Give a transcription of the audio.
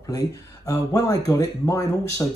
When I got it, mine also